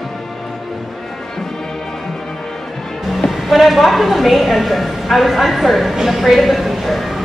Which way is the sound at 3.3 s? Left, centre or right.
Centre.